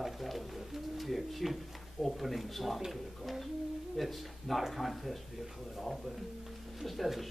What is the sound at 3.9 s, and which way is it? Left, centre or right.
Speech, centre.